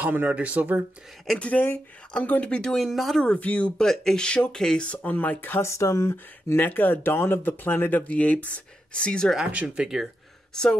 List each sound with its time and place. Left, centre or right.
0.0 s speech: right
1.4 s speech: left
2.8 s speech: centre
3.3 s speech: left
3.7 s speech: centre
4.8 s speech: left
5.6 s speech: left
6.5 s speech: left; by 9.3 s centre
9.4 s speech: centre
10.5 s speech: centre